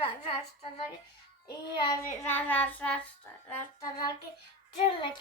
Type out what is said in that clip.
রাস্তাটাকে train.